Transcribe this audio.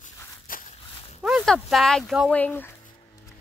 Where's the bag going?